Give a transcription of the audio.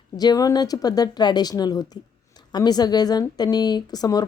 जेवणाची पद्धत ट्रॅडिशनल होती. आम्ही सगळेजण त्यांनी समोर.